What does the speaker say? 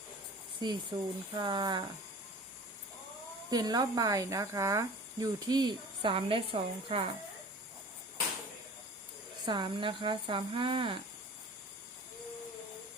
40 ค่ะ เด่นรอบบ่ายนะคะ อยู่ที่3และ2ค่ะ3นะคะ35